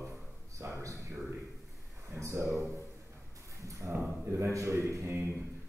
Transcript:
Cybersecurity. And so it eventually became